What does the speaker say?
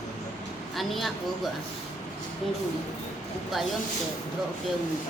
Ania oga kundul ukayom te dro keun.